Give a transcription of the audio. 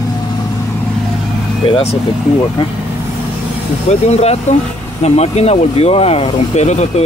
Pedazos de tubo acá. Después de un rato, la máquina volvió a romper otra tubería.